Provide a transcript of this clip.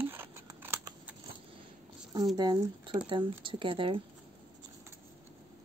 And then put them together.